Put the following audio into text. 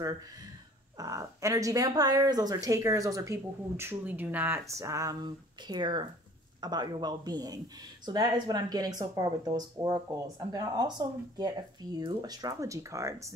Are energy vampires. Those are takers. Those are people who truly do not care about your well-being. So that is what I'm getting so far with those oracles. I'm going to also get a few astrology cards.